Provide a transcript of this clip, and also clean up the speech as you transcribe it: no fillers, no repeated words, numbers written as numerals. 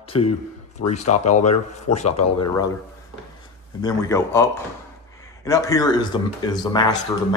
2, 3 stop elevator, 4 stop elevator rather. And then we go up, and up here is the master, the